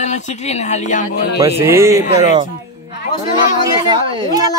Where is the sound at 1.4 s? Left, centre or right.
Centre.